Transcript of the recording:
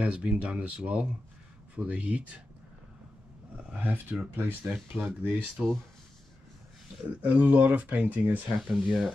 Has been done as well for the heat. I have to replace that plug there still. A lot of painting has happened here.